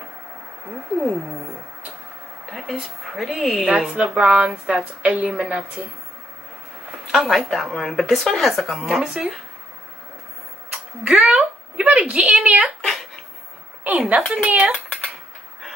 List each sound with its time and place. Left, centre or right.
2.5 s speech: centre
7.1 s speech: centre
9.0 s speech: centre
11.1 s a sound: centre
12.4 s speech: centre
13.8 s speech: centre